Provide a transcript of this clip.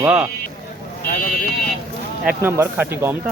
বাহ, এক নম্বর খাঁটি গমটা।